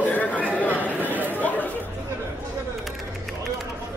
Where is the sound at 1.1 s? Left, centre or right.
Right.